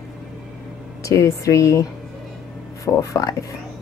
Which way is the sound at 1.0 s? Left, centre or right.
Left.